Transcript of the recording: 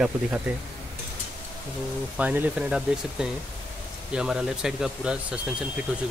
आपको दिखाते हैं। तो फाइनली फ्रेंड आप देख सकते हैं ये हमारा लेफ्ट साइड का पूरा सस्पेंशन फिट हो चुका।